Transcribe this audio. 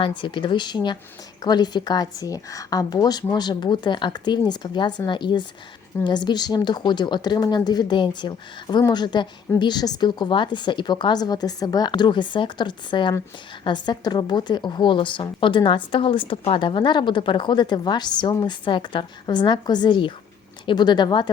Підвищення кваліфікації, або ж може бути активність, пов'язана із збільшенням доходів, отриманням дивідендів. Ви можете більше спілкуватися і показувати себе. Другий сектор – це сектор роботи голосом. 11 листопада Венера буде переходити в ваш сьомий сектор, в знак Козеріг, і буде давати